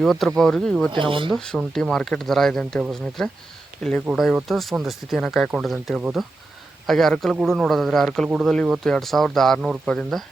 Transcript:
50 ರೂಪಾಯಿವರೆಗೂ ಇವತ್ತಿನ ಒಂದು ಶುಂಠಿ ಮಾರ್ಕೆಟ್ ದರ ಇದೆ ಅಂತ ಹೇಳ್ಬೋದು ಸ್ನೇಹಿತರೆ. ಇಲ್ಲಿ ಕೂಡ ಇವತ್ತು ಒಂದು ಸ್ಥಿತಿಯನ್ನು ಕಾಯ್ಕೊಂಡಿದೆ ಅಂತ ಹೇಳ್ಬೋದು. ಹಾಗೆ ಅರಕಲಗೂಡು ನೋಡೋದಾದರೆ, ಅರಕಲಗೂಡದಲ್ಲಿ ಇವತ್ತು 2600 ರೂಪಾಯಿಂದ.